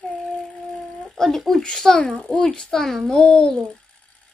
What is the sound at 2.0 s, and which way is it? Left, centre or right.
Speech, left.